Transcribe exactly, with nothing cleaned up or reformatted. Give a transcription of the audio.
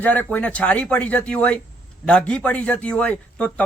જ્યારે કોઈને છારી પડી જતી હોય, ડાઘી પડી જતી હોય તો.